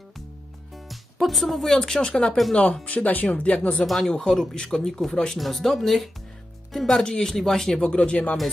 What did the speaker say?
Podsumowując, książka na pewno przyda się w diagnozowaniu chorób i szkodników roślin ozdobnych, tym bardziej jeśli właśnie w ogrodzie mamy